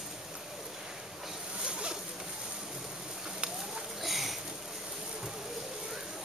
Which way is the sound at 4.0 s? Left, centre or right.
Centre.